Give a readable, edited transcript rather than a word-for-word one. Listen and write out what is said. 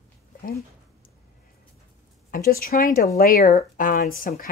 Okay. I'm just trying to layer on some